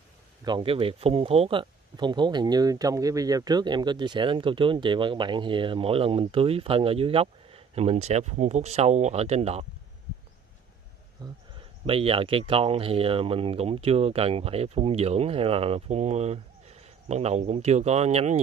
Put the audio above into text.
Còn cái việc phun thuốc á, phun thuốc thì như trong cái video trước em có chia sẻ đến cô chú anh chị và các bạn, thì mỗi lần mình tưới phân ở dưới gốc thì mình sẽ phun thuốc sâu ở trên đọt. Bây giờ cây con thì mình cũng chưa cần phải phun dưỡng hay là phun, bắt đầu cũng chưa có nhánh.